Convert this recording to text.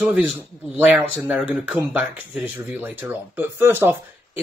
Some of his layouts in there are going to come back to this review later on. But first off,